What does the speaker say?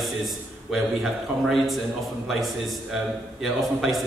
Where we have comrades and often places.